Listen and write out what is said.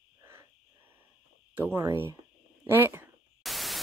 Don't worry.